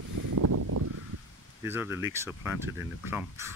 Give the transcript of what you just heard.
These are the leeks I planted in the clump.